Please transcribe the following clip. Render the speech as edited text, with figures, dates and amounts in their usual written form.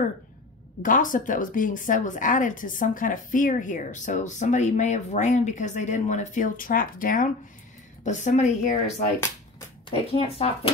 Gossip that was being said was added to some kind of fear here. So somebody may have ran because they didn't want to feel trapped down. But somebody here is like, they can't stop thinking.